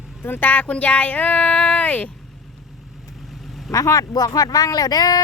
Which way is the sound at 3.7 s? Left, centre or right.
Centre.